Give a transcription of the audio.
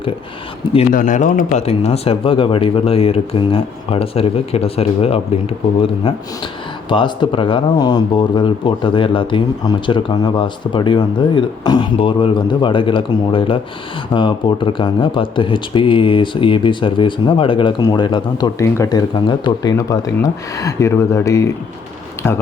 இந்த நிலம்னு பார்த்திங்கன்னா செவ்வக வடிவில் இருக்குங்க. வடசரிவு கிழசரிவு அப்படின்ட்டு போகுதுங்க. வாஸ்து பிரகாரம் போர்வெல் போட்டது எல்லாத்தையும் அமைச்சிருக்காங்க. வாஸ்துப்படி வந்து இது போர்வெல் வந்து வடகிழக்கு மூலையில் போட்டிருக்காங்க. 10 HP EB சர்வீஸுங்க. வடகிழக்கு மூலையில் தான் தொட்டியும் கட்டியிருக்காங்க. தொட்டின்னு பார்த்திங்கன்னா 20 அடி.